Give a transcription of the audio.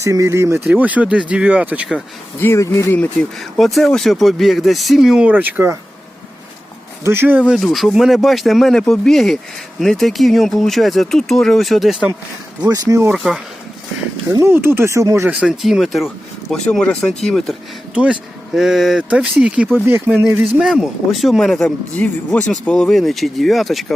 мм, ось ось десь дев'яточка, 9 мм. Оце ось побіг, десь сімерочка. До чого я веду? Щоб мене, бачите, в мене побіги не такі в ньому виходить. Тут теж ось десь там восьмерка. Ну, тут ось може сантиметр, ось може сантиметр. Тобто, та всі, які побіг ми не візьмемо, ось у мене там 8,5 чи дев'яточка.